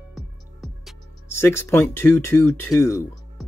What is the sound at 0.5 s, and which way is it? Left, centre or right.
Speech, centre.